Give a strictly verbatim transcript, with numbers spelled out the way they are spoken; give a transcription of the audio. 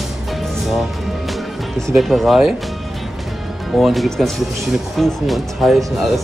So, das ist die Bäckerei. Und hier gibt es ganz viele verschiedene Kuchen und Teilchen, alles.